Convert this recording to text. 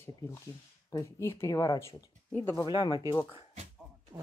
Опилки. То есть их переворачивать. И добавляем опилок.